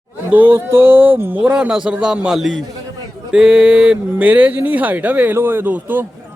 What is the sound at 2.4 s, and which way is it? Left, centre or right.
A man's voice, centre.